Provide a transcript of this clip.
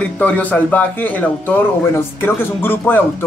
Territorio Salvaje, el autor, o bueno, creo que es un grupo de autores.